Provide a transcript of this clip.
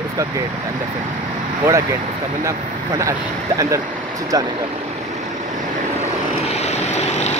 उसका गेट अंदर से बड़ा गेट उसका मतलब अंदर जाने का।